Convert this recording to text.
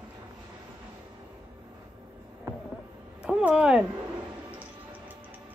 Come on.